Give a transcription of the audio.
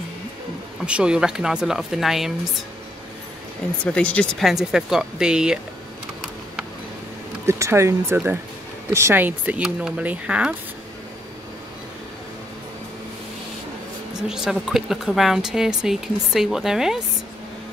I'm sure you'll recognise a lot of the names in some of these. It just depends if they've got the tones or the shades that you normally have. So we'll just have a quick look around here so you can see what there is.